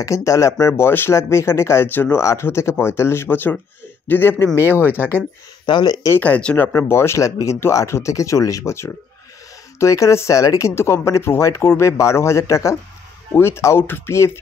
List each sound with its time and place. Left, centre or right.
0.0 s speech: left
2.1 s speech: left
5.7 s speech: left
6.1 s speech: centre; by 10.7 s left
10.7 s speech: left